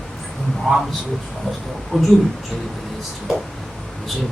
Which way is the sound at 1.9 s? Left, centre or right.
Centre.